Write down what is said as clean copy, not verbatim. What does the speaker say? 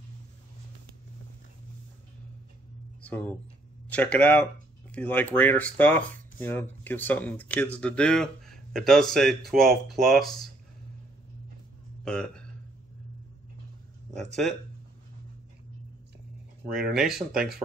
So check it out. If you like Raider stuff, give something to the kids to do. It does say 12 plus, but that's it. Raider Nation, thanks for